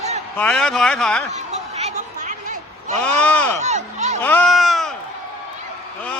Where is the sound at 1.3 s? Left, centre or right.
Centre.